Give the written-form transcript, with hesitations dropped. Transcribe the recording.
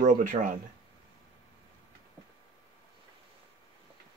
Robotron.